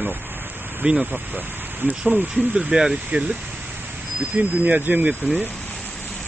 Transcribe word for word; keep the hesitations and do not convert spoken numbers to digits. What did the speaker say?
Gynansakda. Indi şonuň üçin biz bärik geldik. Bütün dünýä jemgyýetini.